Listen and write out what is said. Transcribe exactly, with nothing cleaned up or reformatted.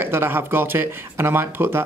That I have got it, and I might put that.